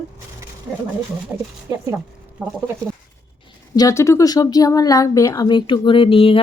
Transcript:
যতটুকু সবজি আমার লাগবে আমি একটু করে নিয়ে গেলাম।